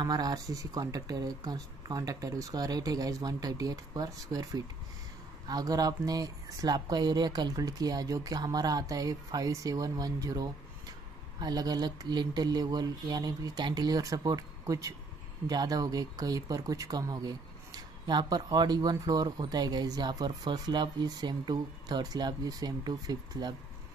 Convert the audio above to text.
हमारा RCC contractor है, उसका रेट है गाइस 138 पर स्क्वायर फीट। अगर आपने स्लैब का एरिया कैलकुलेट किया जो कि हमारा आता है 5710, अलग अलग लिंटल लेवल यानी कि कैंटिलीवर सपोर्ट कुछ ज़्यादा हो गए, कहीं पर कुछ कम हो गए। यहाँ पर odd even floor होता है गाइस। यहाँ पर first slab is same to third slab is same to fifth slab।